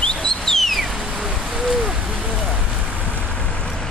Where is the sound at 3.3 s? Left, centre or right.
Centre.